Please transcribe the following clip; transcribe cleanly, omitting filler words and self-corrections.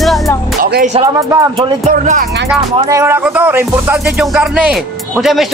Lang. Okay, salamat ma'am. Solid tour na. Nga nga, mo na yung ako tor. Importante yung karne. Kung may.